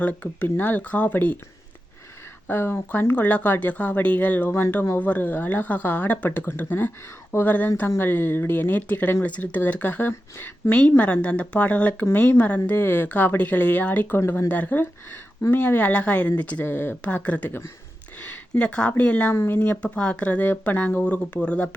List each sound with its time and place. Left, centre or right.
0.0 s speech: left
2.5 s speech: left
10.1 s speech: left
10.7 s speech: left
16.6 s speech: left
17.2 s speech: centre
19.3 s speech: left
19.8 s speech: centre